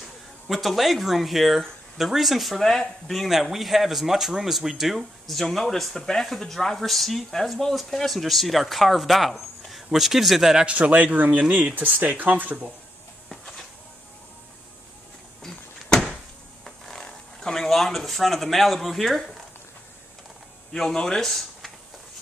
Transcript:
With the legroom here, the reason for that being that we have as much room as we do is you'll notice the back of the driver's seat as well as passenger seat are carved out, which gives you that extra legroom you need to stay comfortable. Coming along to the front of the Malibu here, you'll notice